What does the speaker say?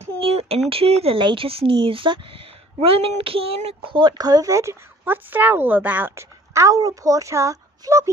You into the latest news. Roman Keane caught COVID? What's that all about? Our reporter, Floppy.